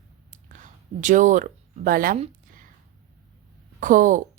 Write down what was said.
ஜோர் பலம். கோ.